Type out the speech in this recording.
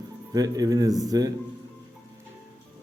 Ve evinizde.